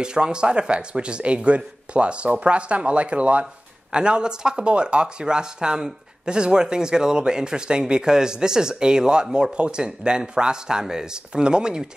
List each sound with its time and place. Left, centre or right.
0.0 s speech: right